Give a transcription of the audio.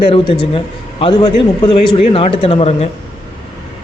265ங்க. அது பார்த்தீங்கன்னா 30 வயசுடைய நாட்டு தென்னை மரங்க.